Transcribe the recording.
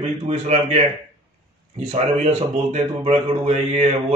भाई तू इस्लाम क्या है, ये सारे भैया सब बोलते हैं तू बड़ा कड़ू है, ये है वो।